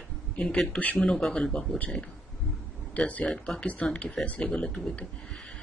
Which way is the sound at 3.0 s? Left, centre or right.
Left.